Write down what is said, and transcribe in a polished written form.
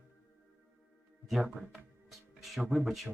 Дякую тобі, Господи, що вибачив.